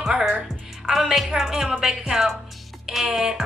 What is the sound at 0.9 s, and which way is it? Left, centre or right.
A woman's voice, centre.